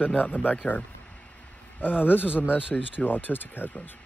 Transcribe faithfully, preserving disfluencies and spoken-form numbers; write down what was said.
Sitting out in the backyard. Uh, this is a message to autistic husbands.